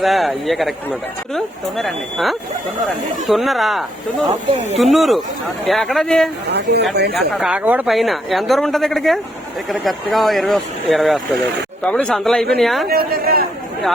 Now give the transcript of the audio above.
అయ్యే కరెక్ట్ మాట. తున్నరా? తున్నూరు. ఎక్కడది? కాకవాడ పైన. ఎంత దూరం ఉంటది ఇక్కడికి? ఇక్కడ కరెక్ట్ గా 20 వస్తుంది. 20 వస్తుంది. తమ్ముడు, సంతలు అయిపోయినాయా?